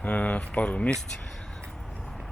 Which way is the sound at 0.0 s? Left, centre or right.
Left.